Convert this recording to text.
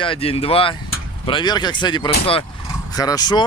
День два. Проверка, кстати, прошла хорошо.